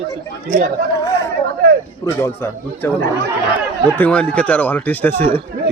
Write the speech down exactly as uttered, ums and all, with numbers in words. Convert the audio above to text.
পুরো জলসা, দুধ চা বলে মনে হচ্ছে না। ওর থেকে মনে হয় লিকার চা আরো ভালো টেস্ট আছে।